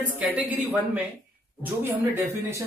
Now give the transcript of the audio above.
category 1 में जो भी हमने डेफिनेशन